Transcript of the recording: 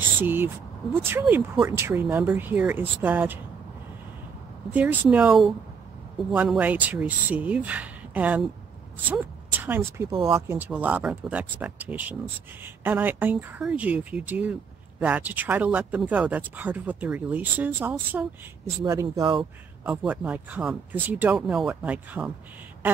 Receive. What's really important to remember here is that there's no one way to receive, and sometimes people walk into a labyrinth with expectations. And I encourage you, if you do that, to try to let them go. That's part of what the release is also, is letting go of what might come, because you don't know what might come.